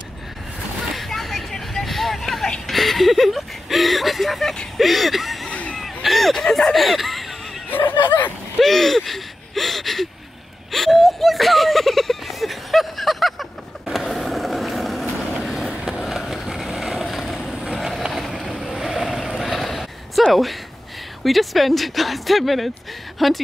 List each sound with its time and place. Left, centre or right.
0.9 s vehicle: centre
2.6 s speech: centre
5.5 s a sound: left
5.8 s a sound: centre
6.7 s speech: centre
7.7 s speech: left
8.5 s speech: centre
10.7 s a sound: centre
15.7 s skateboard: right
16.1 s vehicle: centre
21.2 s speech: centre